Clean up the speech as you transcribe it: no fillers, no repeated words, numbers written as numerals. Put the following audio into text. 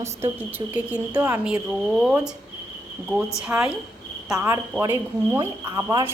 সমস্ত কিছুকে কিন্তু আমি রোজ গোছাই, তারপরে ঘুমোই, আবার।